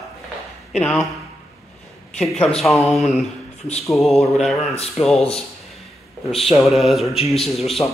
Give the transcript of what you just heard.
You know, kid comes home and from school or whatever and spills their sodas or juices or something.